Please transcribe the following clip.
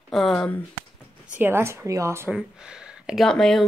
So yeah, that's pretty awesome. I got my own.